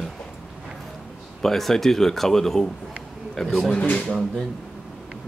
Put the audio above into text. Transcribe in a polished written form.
But ascites will cover the whole abdomen. Ascites, then.